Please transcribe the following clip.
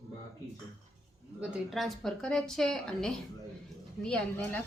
બાકી છે. બધું ટ્રાન્સફર કરે છે અને વિયાનને એના.